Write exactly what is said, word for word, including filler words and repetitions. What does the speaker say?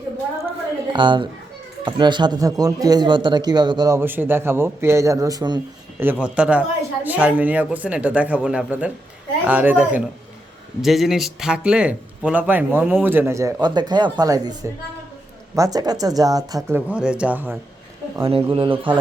আর আপনারা সাথে থাকুন, পেঁয়াজ ভর্তাটা কীভাবে করে অবশ্যই দেখাবো। পেঁয়াজ আর রসুন এই যে ভর্তাটা শারমিনিয়া করছেন, এটা দেখাবো না আপনাদের। আর এই দেখেন, যে জিনিস থাকলে পোলা পায় মর্ম বুঝে না যায়, অর্ধেক খাইয়া ফালাই দিছে। বাচ্চা কাচ্চা যা থাকলে ঘরে যা হয়, অনেকগুলো হলো ফালাই।